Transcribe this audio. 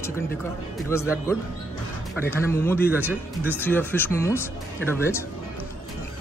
Chicken tikka, it was that good. আর এখানে মোমো দিয়ে গেছে, this three are fish momos, এটা ভেজ।